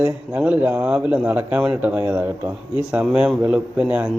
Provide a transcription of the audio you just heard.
ഞങ്ങൾ രാവിലെ നടക്കാൻ വേണ്ടിയിട്ട് ഇറങ്ങിയതാണ് കേട്ടോ. ഈ സമയം വെളുപ്പിന്.